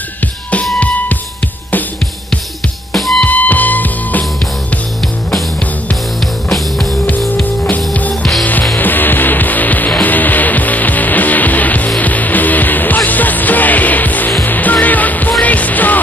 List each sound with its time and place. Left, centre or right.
0.7 s music: left
2.9 s music: centre
3.3 s music: left
7.7 s music: left
8.1 s music: centre
8.7 s music: left